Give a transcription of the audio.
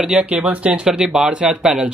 कर दिया, cables change कर दी, बाहर से आज पैनल।